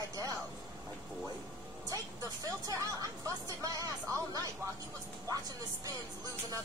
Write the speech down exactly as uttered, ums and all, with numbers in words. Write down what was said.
Rydell. My boy? Take the filter out. I busted my ass all night while he was watching the Spins lose another.